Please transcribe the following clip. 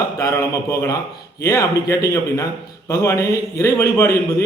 தாராளமாக போகலாம். ஏன் அப்படி கேட்டீங்க அப்படின்னா, பகவானே, இறை வழிபாடு என்பது